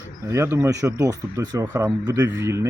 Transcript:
Я думаю, що доступ до цього храму буде вільний.